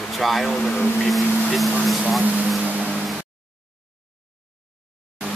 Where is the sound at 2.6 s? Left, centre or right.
Right.